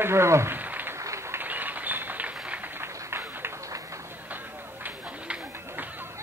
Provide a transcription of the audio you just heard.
Thank you very much.